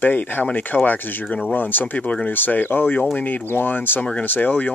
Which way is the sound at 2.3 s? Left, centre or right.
Left.